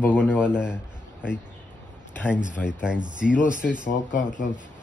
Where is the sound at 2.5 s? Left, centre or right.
Centre.